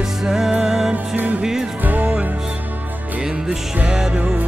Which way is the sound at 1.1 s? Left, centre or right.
Right.